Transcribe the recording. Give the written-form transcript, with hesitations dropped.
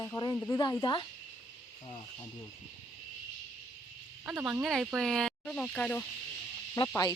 കുറേ ഉണ്ട്. ഇതാ ഇതാ. എന്താ മങ്ങനായി പോയേ? നോക്കാലോ നമ്മളെ.